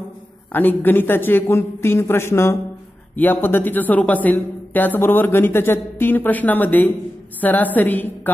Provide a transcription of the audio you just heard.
आणि गणिताचे एकूण 3 प्रश्न या पद्धतीचं स्वरूप असेल. त्याचबरोबर गणिताच्या 3 प्रश्नामध्ये सरासरी.